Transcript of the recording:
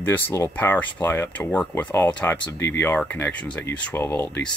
This little power supply up to work with all types of DVR connections that use 12 volt DC.